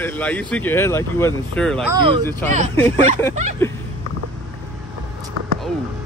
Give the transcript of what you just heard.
Like you shook your head like you wasn't sure. Like you was just trying to. Oh.